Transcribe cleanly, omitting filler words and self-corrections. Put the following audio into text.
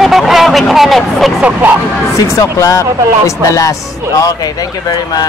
Cable car return at 6 o'clock. 6 o'clock is the last. Okay, thank you very much.